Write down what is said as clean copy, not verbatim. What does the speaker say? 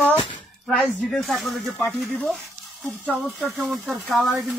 Price details আপনাদেরকে পাঠিয়ে দিব। খুব চমৎকার চমৎকার কালারে কিন্তু।